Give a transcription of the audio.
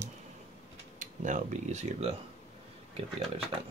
Now it'll be easier to get the others done.